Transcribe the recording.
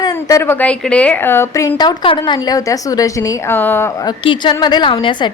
नंतर बघा इकडे प्रिंटआउट काढून आणल्या होत्या सूरजनी किचनमध्ये लावण्यासाठी.